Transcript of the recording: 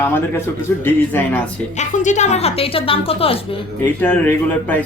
আমাদের কাছেও কিছু ডিজাইন আছে। এখন যেটা আমার হাতে, এটার দাম কত আসবে? এইটার রেগুলার প্রাইস।